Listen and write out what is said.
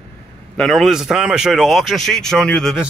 Now, normally this is the time I show you the auction sheet showing you the VIN.